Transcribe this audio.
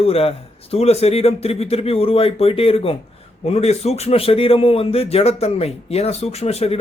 ஸ்தூல சரீரம் திருப்பி திருப்பி உருவாகி போயிட்டே இருக்கும். உன்னுடைய சூக்ஷ்ம சரீரமும் வந்து ஜடத்தன்மை. ஏன்னா சூக்ஷ்ம சரீரம்.